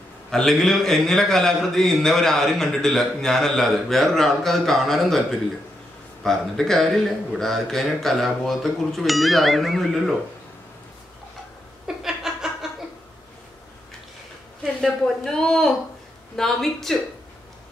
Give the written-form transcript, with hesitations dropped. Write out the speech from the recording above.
അല്ലെങ്കിലും എങ്ങനെ കലാകൃതി ഇന്നവരാരും കണ്ടിട്ടില്ല, ഞാനല്ലാതെ. വേറൊരാൾക്ക് അത് കാണാനും താല്പര്യമില്ല. പറഞ്ഞിട്ട് കാര്യമില്ല, ഇവിടെ ആർക്കതിന് കലാബോധത്തെ കുറിച്ച് വലിയ ധാരണയൊന്നും ഇല്ലല്ലോ. എന്റെ പൊന്നോ, നമിച്ചു.